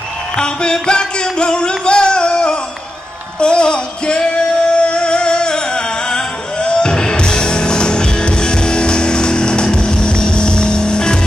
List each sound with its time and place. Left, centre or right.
0.4 s music: centre